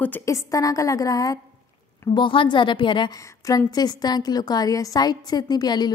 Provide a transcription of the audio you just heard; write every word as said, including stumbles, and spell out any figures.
कुछ इस तरह का लग रहा है, बहुत ज़्यादा प्यारा है। फ्रंट से इस तरह की लुक आ रही है, साइड से इतनी प्यारी।